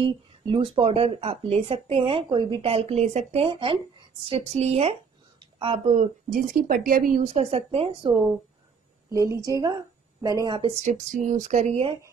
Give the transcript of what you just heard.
Loose powder आप ले सकते हैं, कोई भी टैल्क ले सकते हैं। एंड स्ट्रिप्स ली है, आप जींस की पट्टियाँ भी यूज़ कर सकते हैं, सो ले लीजिएगा। मैंने यहाँ पे स्ट्रिप्स यूज़ करी है।